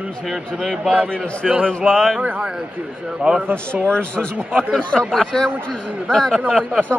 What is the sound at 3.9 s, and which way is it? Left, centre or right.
Speech, left.